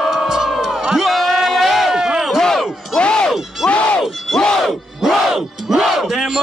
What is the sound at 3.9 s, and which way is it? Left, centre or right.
Battle cry, centre.